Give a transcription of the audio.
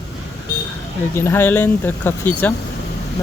여기는 하일랜드 커피죠.